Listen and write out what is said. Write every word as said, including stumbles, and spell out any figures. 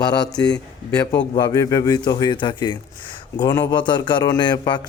বাড়াতে ব্যাপকভাবে ব্যবহৃত হয়ে থাকে। ঘন পাতার কারণে।